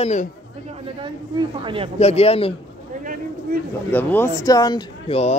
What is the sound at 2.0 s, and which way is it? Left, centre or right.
Speech, left.